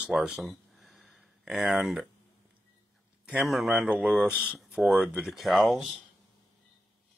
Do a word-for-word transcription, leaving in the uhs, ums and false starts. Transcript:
Larson, and Cameron Randall Lewis for the decals.